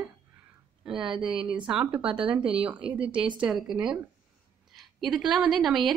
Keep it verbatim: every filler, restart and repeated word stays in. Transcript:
அது நீ சாப்பிட்டு பார்த்தா தான் தெரியும் எது டேஸ்ட்டாக இருக்குன்னு. இதுக்கெல்லாம் வந்து நம்ம ஏற்கனவே.